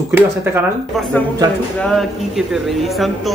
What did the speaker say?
Suscríbanse a este canal. Pasamos la entrada aquí que te revisan todo.